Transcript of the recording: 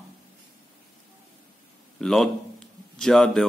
লজ্জা।